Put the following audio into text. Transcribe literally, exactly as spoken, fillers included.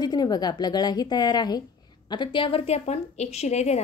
पद्धतीने बघा आपला गळाही तयार आहे. आता त्यावरती आपण एक शिलाई देणार.